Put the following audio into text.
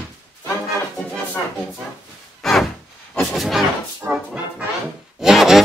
Kennt ihr die Pizza? Ah, es ist mehr als Brot und Wein. Ja.